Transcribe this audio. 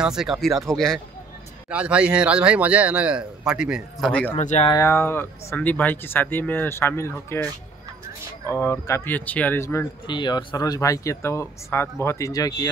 यहाँ से काफ़ी रात हो गया है। राज भाई हैं, राज भाई मज़ा आया ना पार्टी में शादी का? बहुत मज़ा आया संदीप भाई की शादी में शामिल होके, और काफ़ी अच्छी अरेंजमेंट थी और सरोज भाई के तो साथ बहुत एंजॉय किया।